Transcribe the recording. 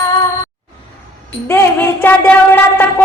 देवीच्या देवळात.